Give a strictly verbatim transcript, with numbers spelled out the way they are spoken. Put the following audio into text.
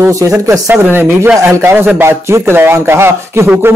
Association के सदर ने मीडिया अहलकारों से बातचीत के दौरान कहा कि हुकूमत।